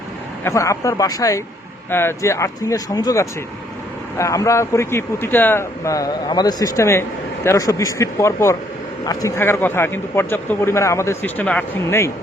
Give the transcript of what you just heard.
এখন আপনার বাসায় যে আর্থিংয়ের সংযোগ আছে, আমরা করি কি প্রতিটা আমাদের সিস্টেমে 1320 ফিট পর পর আর্থিং থাকার কথা, কিন্তু পর্যাপ্ত পরিমাণে আমাদের সিস্টেমে আর্থিং নেই।